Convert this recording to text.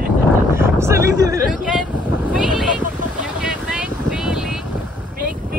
You can feeling, you can make feeling, make.